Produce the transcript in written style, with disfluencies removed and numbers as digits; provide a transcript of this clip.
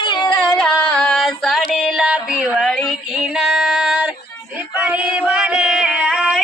राजा साडीला पिवळी किनार. दीपाली बोले.